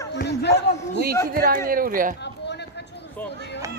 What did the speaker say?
Bu ikidir aynı yere vuruyor. Abone kaç olursa oluyor?